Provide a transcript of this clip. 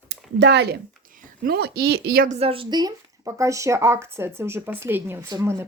Далі. Ну і, як завжди, поки ще акція, це вже останнє, це в мене.